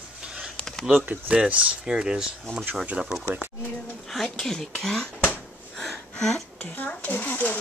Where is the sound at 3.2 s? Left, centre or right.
Right.